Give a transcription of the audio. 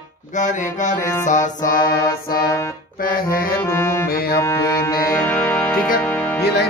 गा रे गा रे सा सा सा पहलू में अपने, ठीक है। ये लाइन।